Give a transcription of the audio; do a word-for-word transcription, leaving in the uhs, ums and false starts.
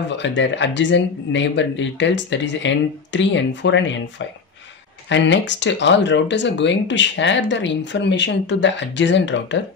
Their adjacent neighbor details, that is N three, N four and N five. And next, all routers are going to share their information to the adjacent router.